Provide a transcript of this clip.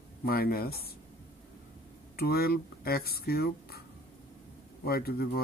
Minus 12 x cube y to the power.